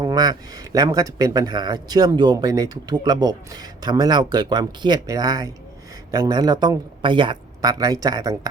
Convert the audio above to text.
มากๆ แล้วมันก็จะเป็นปัญหาเชื่อมโยงไปในทุกๆระบบทำให้เราเกิดความเครียดไปได้ ดังนั้นเราต้องประหยัดตัดรายจ่ายต่างๆ